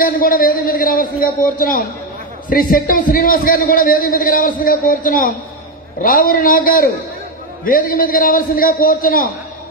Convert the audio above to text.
గారిని కూడా వేదిక మీదకి రావాల్సిందిగా కోరుతున్నాం. శ్రీ శెట్టం శ్రీనివాస్ గారిని కూడా వేదిక మీదకి రావాల్సిందిగా కోరుతున్నాం. రావూరు నాగ్ గారు వేదిక మీదకి రావాల్సిందిగా కోరుతున్నాం.